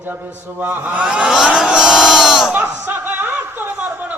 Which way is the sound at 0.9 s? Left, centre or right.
Centre.